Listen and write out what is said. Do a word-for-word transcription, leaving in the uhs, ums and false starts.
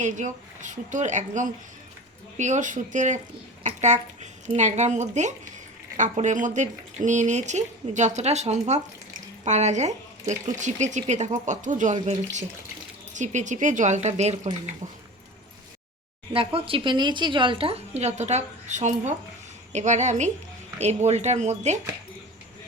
এই যে সুতোর একদম পিওর সুতের একটা ন্যাকড়ার মধ্যে কাপড়ের মধ্যে নিয়ে নিয়েছি, যতটা সম্ভব পারা যায়। তো একটু চিপে চিপে দেখো কত জল বেরোচ্ছে, চিপে চিপে জলটা বের করে নেব। দেখো চিপে নিয়েছি জলটা যতটা সম্ভব। এবারে আমি এই বোলটার মধ্যে।